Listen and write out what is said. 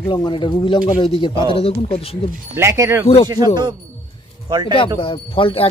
লঙ্ঘন, এটা রুবি লঙ্ঘন, ওইদিকে পাতাটা দেখুন কত সুন্দর। ব্ল্যাকের পুরো ফলটা। ফল।